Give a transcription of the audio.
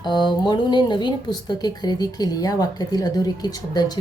मनूने नवीन पुस्तके खरेदी केली या वाक्यातील अधोरेखित शब्दांची.